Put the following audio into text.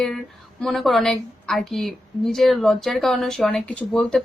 মনে করো অনেক আর কি নিজের লজ্জার কারণে সে অনেক কিছু বলতে।